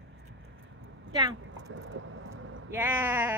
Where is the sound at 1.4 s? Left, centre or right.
Right.